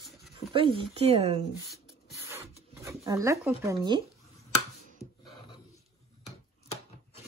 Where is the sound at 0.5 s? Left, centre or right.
Right.